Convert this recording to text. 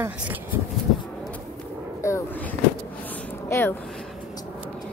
Mask. Oh. Oh.